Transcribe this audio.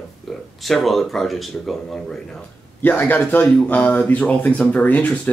Several other projects that are going on right now. Yeah, I got to tell you, these are all things I'm very interested.